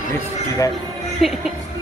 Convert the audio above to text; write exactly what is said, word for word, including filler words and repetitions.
This, do that.